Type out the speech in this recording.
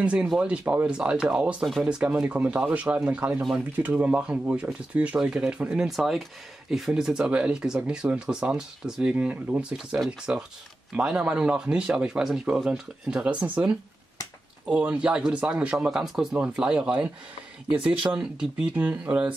Sehen wollt, ich baue ja das alte aus, dann könnt ihr es gerne mal in die Kommentare schreiben, dann kann ich nochmal ein Video drüber machen, wo ich euch das Türsteuergerät von innen zeige. Ich finde es jetzt aber ehrlich gesagt nicht so interessant, deswegen lohnt sich das ehrlich gesagt meiner Meinung nach nicht, aber ich weiß ja nicht, wie eure Interessen sind. Und ja, ich würde sagen, wir schauen mal ganz kurz noch in den Flyer rein. Ihr seht schon, die bieten, oder es